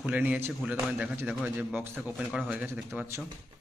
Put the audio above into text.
খুলে নিয়েছি, খুলে তোমায় দেখাচ্ছি। দেখো এই যে বক্স থেকে ওপেন করা হয়ে গেছে, দেখতে পাচ্ছ।